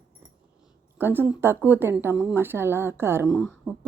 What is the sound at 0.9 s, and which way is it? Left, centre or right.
Speech, centre.